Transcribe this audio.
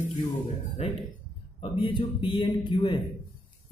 Q हो गया, right. अब ये जो P and Q है।